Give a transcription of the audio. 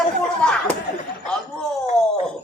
கூடுவா. ஐயோ.